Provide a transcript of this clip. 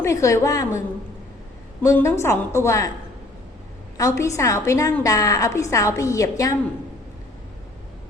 ไม่เคยว่ามึง มึงทั้งสองตัว เอาพี่สาวไปนั่งด่าเอาพี่สาวไปเหยียบย่ำ